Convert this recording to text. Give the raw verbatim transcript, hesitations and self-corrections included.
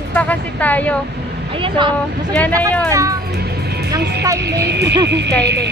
Pa kasi tayo. So, Ayan na. Nasa yan na yun. Ng, ng Skylane. Skylane.